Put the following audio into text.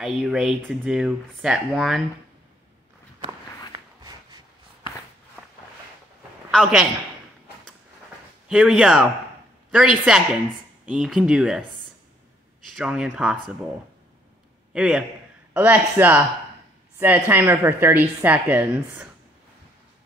Are you ready to do set one? Okay. Here we go. 30 seconds, and you can do this. Strong and possible. Here we go. Alexa, set a timer for 30 seconds.